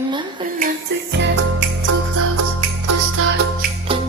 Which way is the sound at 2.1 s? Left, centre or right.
Right.